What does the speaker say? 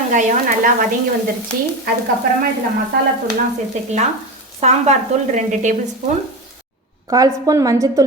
வெங்காயம் நல்லா வதங்கி வந்துருச்சு. அதுக்கப்புறமா இதில் மசாலா தூள்லாம் சேர்த்துக்கலாம். சாம்பார் தூள் 2 table spoon, 1/4 spoon மஞ்சத்தூள்.